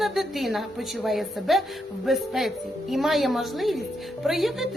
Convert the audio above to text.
Дитина почуває себе в безпеці і має можливість проявити.